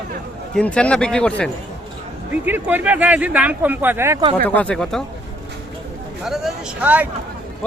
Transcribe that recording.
কিনছেন না বিক্রি করছেন? বিক্রি করবে চাইছি, দাম কম করা যায়। কত কত কত? 60।